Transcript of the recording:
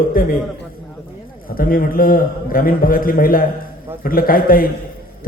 बघते मी. आता मी म्हटलं, ग्रामीण भागातली महिला आहे. म्हटलं, काय ताई?